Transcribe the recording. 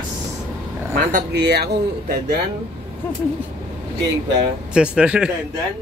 Mantap ki, aku dandan. Iki Iqbal. Just dandan.